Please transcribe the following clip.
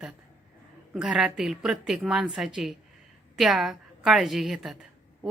घरातील प्रत्येक माणसाची त्या काळजी घेतात.